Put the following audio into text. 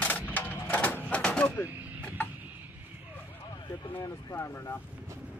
Get the man his primer now.